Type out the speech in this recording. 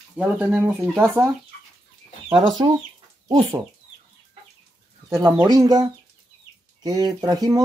Ya lo tenemos en casa para su uso. Esta es la moringa que trajimos.